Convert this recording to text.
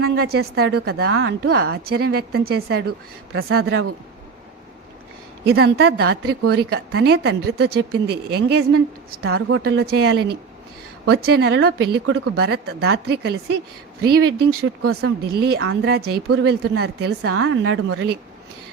చేస్తాడు కదా అంటూ ఆశ్చర్యం వ్యక్తం చేశాడు ప్రసాదరావు. ఇదంతా దాత్రి కోరిక. తనే తండ్రితో చెప్పింది ఎంగేజ్మెంట్ స్టార్ హోటల్లో చేయాలని. వచ్చే నెలలో పెళ్లి కొడుకు భరత్, దాత్రి కలిసి pre wedding shoot కోసం ఢిల్లీ, ఆంధ్ర, జైపూర్ వెళ్తున్నారు తెలుసా అన్నాడు మురళి.